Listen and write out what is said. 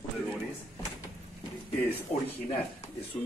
Corredores es original, es un